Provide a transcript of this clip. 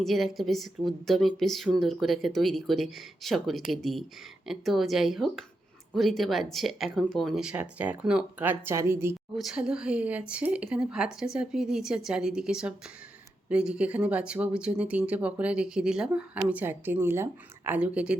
নিজের একটা বেশ উদ্যমে বেশ সুন্দর করে একটা তৈরি করে সকলকে দিই। তো যাই হোক, ঘড়িতে বাজছে এখন 6:45। এখনও কাজ চারিদিক গোছালো হয়ে গেছে। এখানে ভাতটা চাপিয়ে দিয়েছি আর চারিদিকে সব রেডিকে। এখানে বাচ্চাবাবুর জন্য 3টে পকোড়া রেখে দিলাম, আমি 4টে নিলাম। আলু কেটে।